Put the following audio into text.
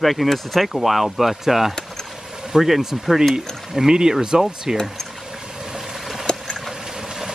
Expecting this to take a while, but we're getting some pretty immediate results here.